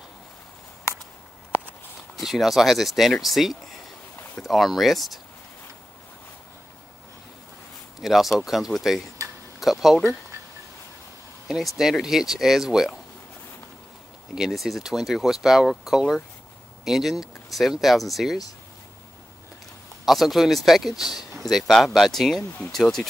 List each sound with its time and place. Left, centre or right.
2.1 s speech: centre
8.0 s speech: centre
11.4 s speech: centre
14.3 s speech: centre
20.1 s speech: centre